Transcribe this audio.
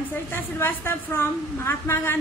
Savita Srivastava from Mahatma Gandhi.